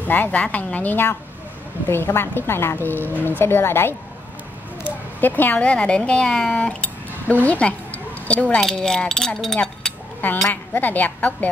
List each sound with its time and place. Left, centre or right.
0.0 s a woman's voice: left; by 9.6 s centre
10.2 s a woman's voice: left